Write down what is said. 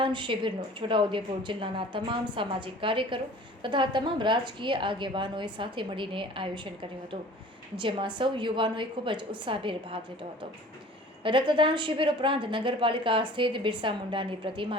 શિબિરનું છોટાઉદેપુર જિલ્લાના તમામ સામાજિક કાર્યકરો તથા તમામ રાજકીય આગેવાનોએ સાથે મળીને આયોજન કર્યું હતું, જેમાં સૌ યુવાનોએ ખૂબ જ ઉત્સાહભેર ભાગ લીધો હતો. રક્તદાન શિબિર ઉપરાંત નગરપાલિકા સ્થિત બિરસા મુંડાની પ્રતિમા.